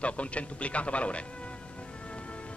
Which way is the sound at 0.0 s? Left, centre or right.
Left.